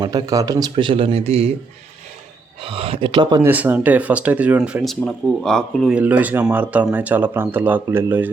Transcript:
Cotton special అనేది ఎట్లా పనిచేస్తుంది అంటే, ఫస్ట్ అయితే చూడండి ఫ్రెండ్స్, మనకు ఆకులు ఎల్లోయిష్గా మారుతూ ఉన్నాయి. చాలా ప్రాంతాల్లో ఆకులు ఎల్లోయిష్గా.